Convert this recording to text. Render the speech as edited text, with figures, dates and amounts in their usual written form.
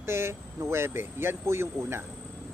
9. Yan po yung una.